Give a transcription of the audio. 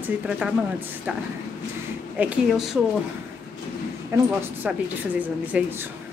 E tratava antes, tá? É que eu não gosto, sabe, de fazer exames, é isso.